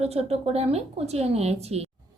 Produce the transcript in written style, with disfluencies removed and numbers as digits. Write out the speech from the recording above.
ছোট করে আমি কুচিয়ে নিয়েছি।